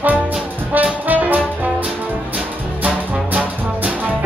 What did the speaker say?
(no speech)